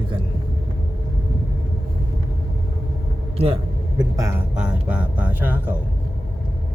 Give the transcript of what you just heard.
กัน เนี่ยเป็นป่าช้าเก่า